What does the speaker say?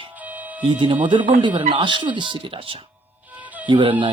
ಈ ದಿನ ಮೊದಲುಗೊಂಡು ಇವರನ್ನು ಆಶೀರ್ವದಿಸಿರಿ ರಾಜ. ಇವರನ್ನ.